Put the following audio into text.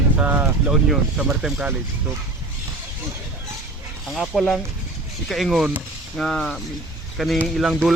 Sa La Union, sa Maritime College. So ang ako lang ikaingon nga kaning ilang dula.